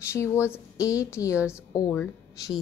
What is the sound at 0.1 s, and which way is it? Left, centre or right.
A woman's voice, centre.